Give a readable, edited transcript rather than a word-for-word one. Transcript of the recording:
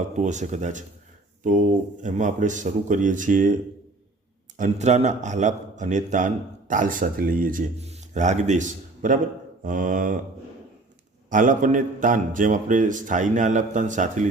લાગતું હશે કદાચ. તો એમાં આપણે શરૂ કરીએ છીએ. અંતરાના આલાપ અને તાન તાલ સાથે લઈએ છીએ. રાગદેશ, બરાબર? આલાપ અને તાન જેમ આપણે સ્થાયીના આલાપ તાન સાથે.